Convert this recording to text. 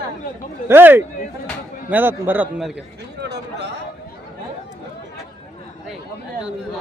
ఏయ్ మీద వస్తుంది, బర్రె వస్తుంది మీదకి.